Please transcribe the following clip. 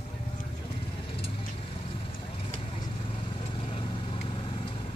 (no speech)